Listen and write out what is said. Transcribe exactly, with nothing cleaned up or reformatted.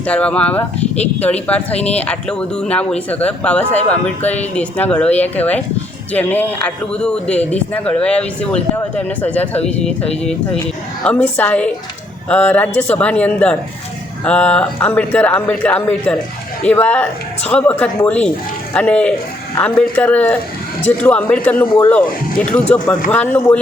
ઉતારવામાં આવે. એક તડીપાર થઈને આટલું બધું ના બોલી શકાય. બાબા સાહેબ આંબેડકર એ દેશના ઘડવૈયા કહેવાય. જો એમને આટલું બધું દેશના ઘડવૈયા વિશે બોલતા હોય તો એમને સજા થવી જોઈએ, થવી જોઈએ, થવી જોઈએ. અમિત શાહે રાજ્યસભાની અંદર આંબેડકર, આંબેડકર, આંબેડકર એવા છ વખત બોલી અને આંબેડકર જેટલું આંબેડકરનું બોલો એટલું જો ભગવાનનું બોલે.